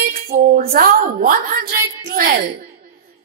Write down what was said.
8 fours are 112.